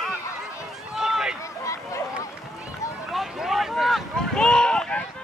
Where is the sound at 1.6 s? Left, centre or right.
Left.